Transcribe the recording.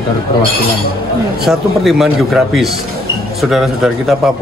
Perwakilan. Satu pertimbangan geografis, saudara-saudara kita Papua.